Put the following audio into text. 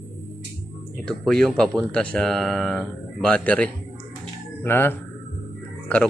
Ito po yung papunta sa battery na.